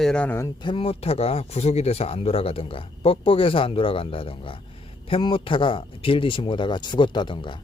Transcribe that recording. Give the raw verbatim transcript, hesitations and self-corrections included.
에러는 팬모터가 구속이 돼서 안 돌아가든가 뻑뻑해서 안 돌아간다든가 팬모터가 비엘디씨 모터가 죽었다든가.